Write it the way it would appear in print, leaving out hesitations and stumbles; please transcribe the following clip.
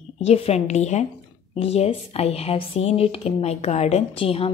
ये फ्रेंडली है। Yes, I have seen it in my garden. जी हाँ।